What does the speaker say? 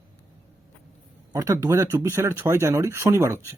অর্থাৎ 2024 সালের 6 জানুয়ারি শনিবার হচ্ছে।